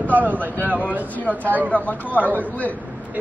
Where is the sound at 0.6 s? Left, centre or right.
Right.